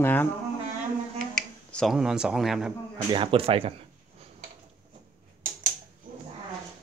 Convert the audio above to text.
น้ำ ห้องน้ำนะคะ สองห้องนอนสองห้องน้ำนะครับเดี๋ยวหาเปิดไฟกัน สะอาด